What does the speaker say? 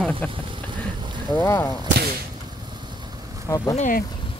Wah, apa ni?